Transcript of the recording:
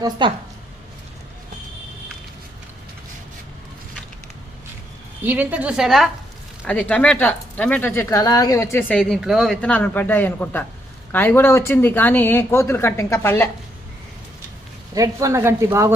వస్తా. ఈ వింత చూసారా? అది టమాటా చెట్లు అలాగే వచ్చేసాయి. దీంట్లో విత్తనాలు పడ్డాయి అనుకుంటా. కాయ కూడా వచ్చింది, కానీ కోతులు కంటే ఇంకా పల్లె. రెడ్ పొన్న గంటి బాగా.